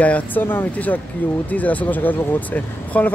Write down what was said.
הרצון האמיתי של היהודי זה לעשות מה שהקדוש ברוך הוא רוצה. בכל.